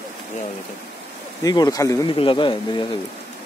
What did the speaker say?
ये गोड़ खाली तो निकल जाता है दरिया से।